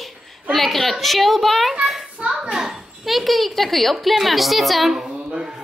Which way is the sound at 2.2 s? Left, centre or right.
Right.